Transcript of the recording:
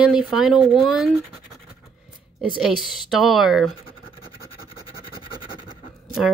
And the final one is a star. All